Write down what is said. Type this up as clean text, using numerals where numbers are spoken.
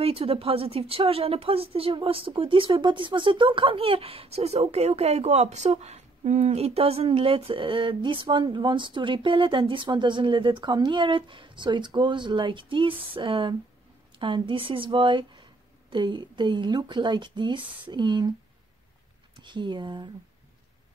To the positive charge, and the positive charge wants to go this way, but this one said, don't come here. So it's okay, okay, I go up. So it doesn't let, this one wants to repel it, and this one doesn't let it come near it. So it goes like this, and this is why they look like this in here.